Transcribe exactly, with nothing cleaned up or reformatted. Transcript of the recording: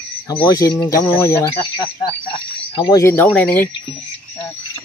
Không có xin trong luôn cái gì mà. Không có xin đổ đây nè Nhi.